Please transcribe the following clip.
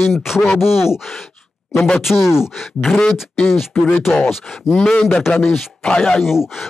In trouble. Number two, great inspirators, men that can inspire you.